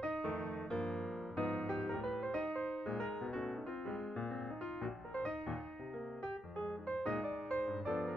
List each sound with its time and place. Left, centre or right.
0.0 s music: left
0.7 s music: centre
2.9 s music: centre
4.8 s music: left